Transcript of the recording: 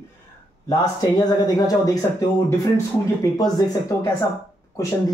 Last 10 years अगर देखना चाहो देख सकते हो, डिफरेंट स्कूल के पेपर्स देख सकते हो, कैसा क्वेश्चन।